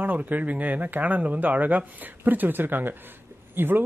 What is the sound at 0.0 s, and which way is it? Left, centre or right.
Speech, right.